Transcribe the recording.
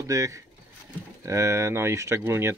No i szczególnie